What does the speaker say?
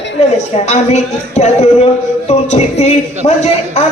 नमस्कार. आम्ही इतक्या दुरून तुमची ती म्हणजे.